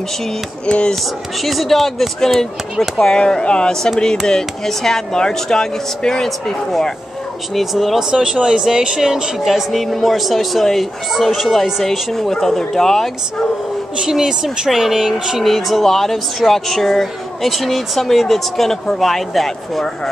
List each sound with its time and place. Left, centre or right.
0.7 s speech: centre
1.4 s speech: centre
8.1 s speech: centre
13.9 s speech: centre